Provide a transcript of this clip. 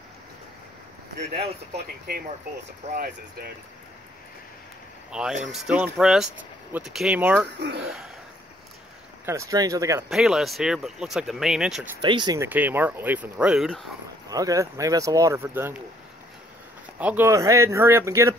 Dude, that was the fucking Kmart full of surprises, dude. I am still impressed with the Kmart. Kind of strange how they got a Payless here, but looks like the main entrance facing the Kmart away from the road. Okay, maybe that's a Waterford thing. I'll go ahead and hurry up and get a